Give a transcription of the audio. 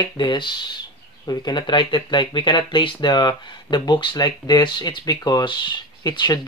Like this. We cannot write it like, we cannot place the books like this. It's because it should